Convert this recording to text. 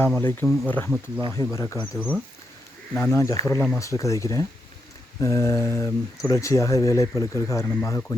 அஸ்ஸலாமு அலைக்கும் வரஹ்மத்துல்லாஹி வரகாத்துஹு. நான் தான் ஜஃபருல்லா மாஸ்டர் கதைக்கிறேன். தொடர்ச்சியாக வேலைப்பளுக்கள் காரணமாக.